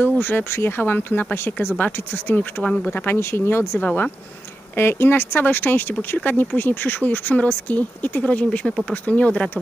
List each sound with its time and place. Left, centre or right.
0.0 s speech: left
2.6 s speech: left
3.1 s speech: left
4.7 s speech: left
8.5 s speech: centre
9.0 s speech: left